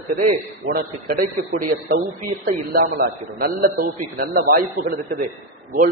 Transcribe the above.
இருக்குது, உனக்கு கிடைக்கக்கூடிய தௌஃபீக்கை இல்லாமல் ஆக்கிடும். நல்ல தௌஃபீக், நல்ல வாய்ப்புகள் இருக்குது.